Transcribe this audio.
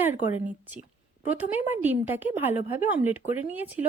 করে নিচ্ছি। প্রথমে মা ডিমটাকে ভালোভাবে অমলেট করে নিয়েছিল।